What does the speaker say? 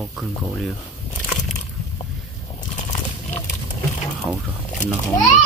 Cơn cổ liều hậu rồi nó hậu.